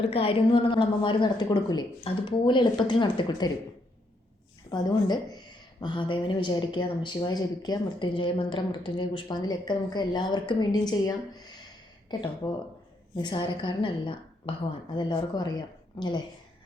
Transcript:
ഒരു കാര്യം എന്ന് പറഞ്ഞാൽ നമ്മൾ അമ്മമാർ നടത്തി കൊടുക്കില്ലേ, അതുപോലെ എളുപ്പത്തിൽ നടത്തി തരും. അപ്പം അതുകൊണ്ട് മഹാദേവനെ വിചാരിക്കുക, നമഃശിവായ ജപിക്കുക, മൃത്യുഞ്ജയ മന്ത്രം, മൃത്യുഞ്ജയ പുഷ്പാഞ്ജലി ഒക്കെ നമുക്ക് എല്ലാവർക്കും വേണ്ടിയും ചെയ്യാം കേട്ടോ. അപ്പോൾ നിസ്സാരക്കാരനല്ല ഭഗവാൻ, അതെല്ലാവർക്കും അറിയാം അല്ലേ.